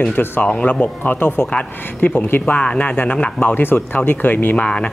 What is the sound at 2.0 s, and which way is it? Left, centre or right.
Speech, left.